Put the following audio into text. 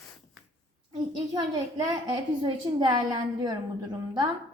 İlk öncelikle epizyo için değerlendiriyorum bu durumda.